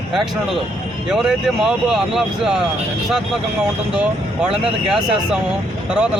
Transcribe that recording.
Action ఉండదు. ఎవరైతే mob హింసాత్మకంగా ఉంటుందో వాళ్ళ మీద గ్యాస్ వేస్తాము. తర్వాత.